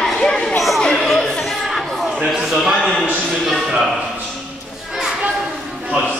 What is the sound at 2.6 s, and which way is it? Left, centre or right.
A man's voice, centre.